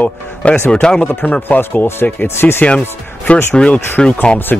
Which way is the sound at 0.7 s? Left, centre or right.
Centre.